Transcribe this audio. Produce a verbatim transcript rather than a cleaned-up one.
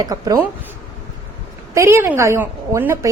அதுக்கப்புறம் பெரிய வெங்காயம் ஒன்று.